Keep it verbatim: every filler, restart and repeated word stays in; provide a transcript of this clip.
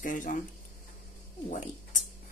Goes on. Wait.